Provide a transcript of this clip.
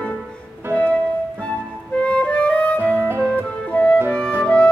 (no speech)